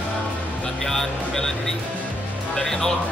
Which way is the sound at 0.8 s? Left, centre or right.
Centre.